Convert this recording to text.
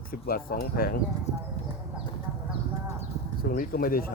10 วัตต์2แผง ช่วงนี้ก็ไม่ได้ใช้